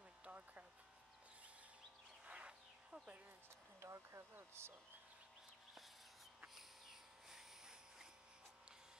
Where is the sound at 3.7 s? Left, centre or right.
Right.